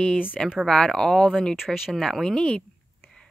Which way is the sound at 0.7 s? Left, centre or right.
Centre.